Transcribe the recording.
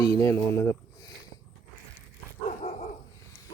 ดีแน่นอนนะครับ